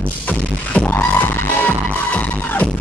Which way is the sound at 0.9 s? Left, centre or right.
Left.